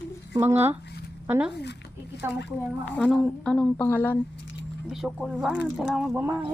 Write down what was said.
Mga, ano? Kikita mo po yan, ma. Anong pangalan? Bisukol ba? Tinawag ba, ma?